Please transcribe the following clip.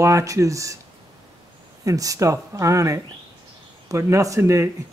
Watches and stuff on it, but nothing that